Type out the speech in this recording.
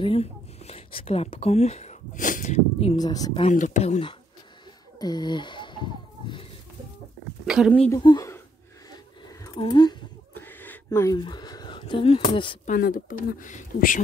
Z klapką. Im zasypałam do pełna karmidło. O, mają ten zasypane do pełna. Tu.